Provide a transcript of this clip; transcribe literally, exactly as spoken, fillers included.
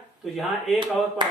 तो यहाँ एक और।